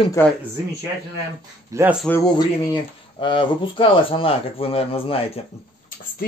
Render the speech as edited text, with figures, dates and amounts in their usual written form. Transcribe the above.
Машинка замечательная для своего времени. Выпускалась она, как вы, наверное, знаете, с